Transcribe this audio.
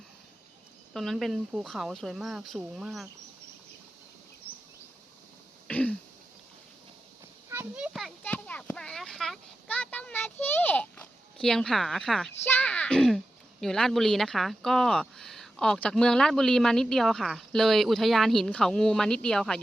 ตรงนั้นเป็นภูเขาสวยมากสูงมาก ใครที่สนใจอยากมานะคะ ก็ต้องมาที่ เคียงผาค่ะ ใช่ อยู่ราชบุรีนะคะ ก็ออกจากเมืองราชบุรีมานิดเดียวค่ะ เลยอุทยานหินเขางูมานิดเดียวค่ะ